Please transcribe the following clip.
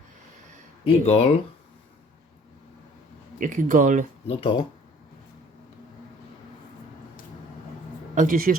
I gol. Jaki gol? No to. A gdzieś jeszcze.